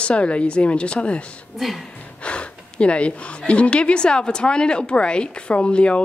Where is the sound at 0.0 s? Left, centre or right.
Left.